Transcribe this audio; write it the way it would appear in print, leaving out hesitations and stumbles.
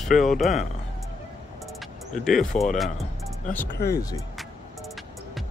Fell down. It did fall down. That's crazy.